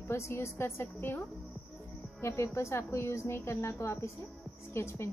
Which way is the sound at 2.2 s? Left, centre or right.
Left.